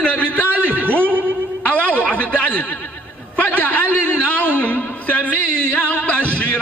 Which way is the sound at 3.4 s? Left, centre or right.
Left.